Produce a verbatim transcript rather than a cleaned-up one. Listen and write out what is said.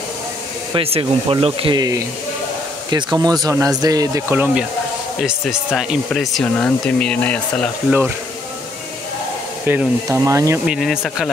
Pues según por lo que, que es como zonas de, de Colombia. Este está impresionante, miren, ahí está la flor. Pero un tamaño, miren esta calabaza.